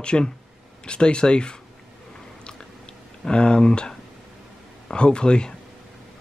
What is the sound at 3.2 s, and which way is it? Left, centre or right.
Speech, centre.